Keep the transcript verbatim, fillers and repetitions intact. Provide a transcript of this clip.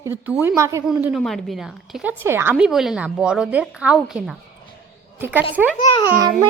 কিন্তু তুই মাকে কোনোদিনও মারবি না, ঠিক আছে? আমি বলে না, বড়দের কাউকে না, ঠিক আছে? হ্যাঁ।